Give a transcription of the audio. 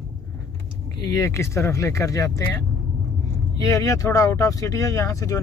कि ये किस तरफ लेकर जाते हैं। ये एरिया थोड़ा out of city है, यहाँ से जो।